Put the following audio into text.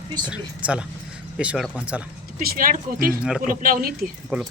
पिशवी. चला, पिशवी अडकवून चला. पिशवी अडकवते. अडकव. कुलूप लावून येते. कुलूप.